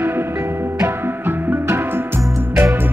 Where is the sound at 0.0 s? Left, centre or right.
Right.